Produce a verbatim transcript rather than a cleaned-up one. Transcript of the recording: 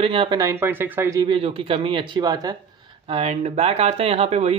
यहाँ पे nine point six five G B है, जो कि कमी अच्छी बात है। एंड बैक आते हैं यहाँ पे वही।